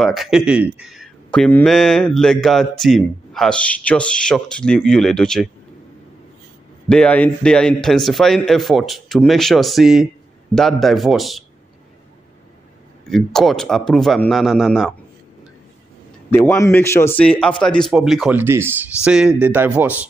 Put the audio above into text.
Back. Queen May legal team has just shocked Yul Edochie. They are intensifying effort to make sure say that divorce, the court approve am now, now, now, now. They want make sure say after these public holidays, say the divorce.